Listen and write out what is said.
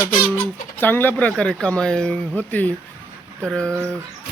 त्यातून चांगल्या प्रकारे कमाई होती. तर.